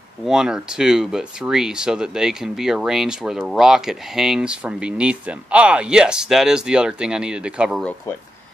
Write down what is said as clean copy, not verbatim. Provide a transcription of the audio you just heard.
one or two, but three, so that they can be arranged where the rocket hangs from beneath them. Ah, yes, that is the other thing I needed to cover real quick.